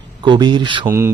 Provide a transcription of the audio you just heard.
কবির।